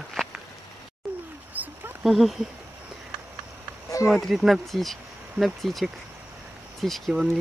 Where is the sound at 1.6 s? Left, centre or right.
Right.